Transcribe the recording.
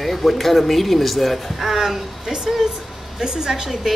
What kind of medium is that? This is actually, they